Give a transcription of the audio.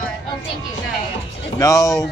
Oh, thank you. Okay. No.